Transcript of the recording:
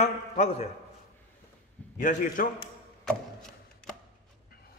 박으세요. 이해하시겠죠?